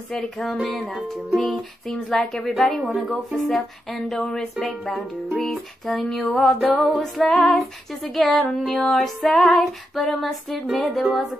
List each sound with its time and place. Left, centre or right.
0.1 s music: centre
2.0 s a woman's voice: centre
2.5 s music: centre